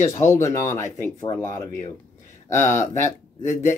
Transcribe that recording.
Just holding on, I think, for a lot of you.